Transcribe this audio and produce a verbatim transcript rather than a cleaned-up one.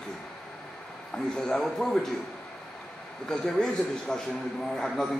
And he says, I will prove it to you. Because there is a discussion in the Gemara, have nothing.